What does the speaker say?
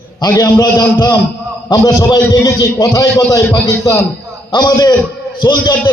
আগে আমরা জানতাম, আমরা সবাই দেখেছি কথায় কথায় পাকিস্তান আমাদের সোলজারদের।